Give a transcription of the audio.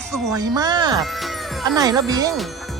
สวยมาก อันไหนละบิง